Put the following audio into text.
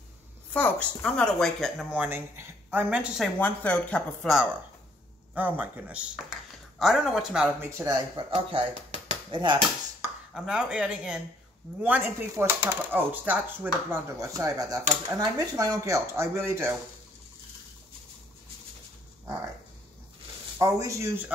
Folks, I'm not awake yet in the morning. I meant to say 1/3 cup of flour. Oh my goodness. I don't know what's the matter with me today, but okay, it happens. I'm now adding in 1 3/4 cup of oats. That's where the blunder was. Sorry about that, folks. And I admit to my own guilt. I really do. All right. Always use